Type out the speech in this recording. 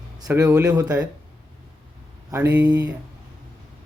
सगळे ओले होत आहेत आणि.